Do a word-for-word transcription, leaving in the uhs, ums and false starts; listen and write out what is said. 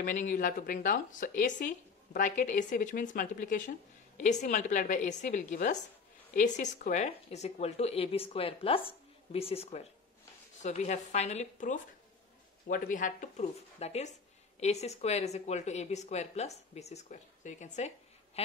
Remaining you will have to bring down. So A C bracket A C, which means multiplication, A C multiplied by A C will give us A C square is equal to A B square plus B C square. So we have finally proved what we had to prove, that is A C square is equal to A B square plus B C square. So you can say